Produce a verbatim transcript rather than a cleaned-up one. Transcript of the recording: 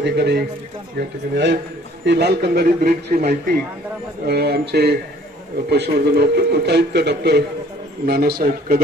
अधिकारी या ठिकाणी आहेत. ही लाल कंधारी ब्रीडची माहिती आमचे पशुसंवर्धन उपायुक्त डॉक्टर नानासाहेब कदम.